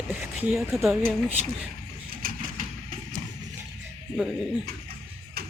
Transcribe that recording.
Kıyıya kadar gelmişler. Böyle.